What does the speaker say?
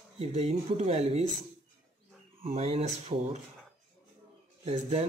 If the input value is -4 less than.